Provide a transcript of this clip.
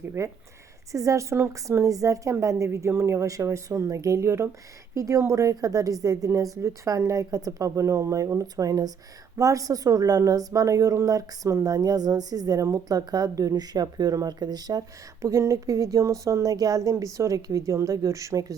Gibi. Sizler sunum kısmını izlerken ben de videomun yavaş yavaş sonuna geliyorum. Videomu buraya kadar izlediniz. Lütfen like atıp abone olmayı unutmayınız. Varsa sorularınız bana yorumlar kısmından yazın. Sizlere mutlaka dönüş yapıyorum arkadaşlar. Bugünlük bir videomun sonuna geldim. Bir sonraki videomda görüşmek üzere.